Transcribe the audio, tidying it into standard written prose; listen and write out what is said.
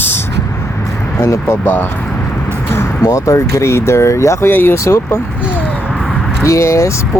Ano pa ba? Motor grader. Ya, Kuya Yusuf? Yes po.